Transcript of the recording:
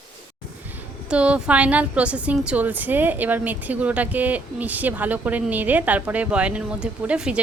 তো final processing চলছে। এবার মেথি গুঁড়োটাকে মিশিয়ে ভালো করে নেড়ে তারপরে বয়ানের মধ্যে পুরে ফ্রিজে।